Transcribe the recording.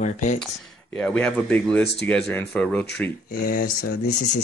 Our pets. Yeah, we have a big list. You guys are in for a real treat. Yeah, so this is